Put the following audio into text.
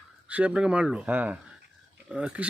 সে আপনাকে মারলো? হ্যাঁ। কিসের?